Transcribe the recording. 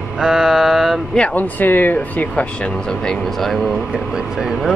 Yeah, on to a few questions and things. I will get my phone out.